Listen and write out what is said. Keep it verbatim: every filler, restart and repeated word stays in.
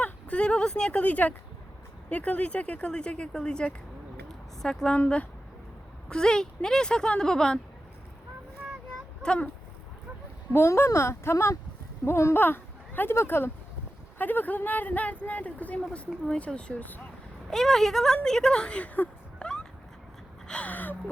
Kuzey babasını yakalayacak. Yakalayacak, yakalayacak, yakalayacak. Saklandı. Kuzey, nereye saklandı baban? Tamam. Bomba mı? Tamam. Bomba. Hadi bakalım. Hadi bakalım nerede, nerede, nerede? Kuzey'in babasını bulmaya çalışıyoruz. Eyvah, yakalandı, yakalandı.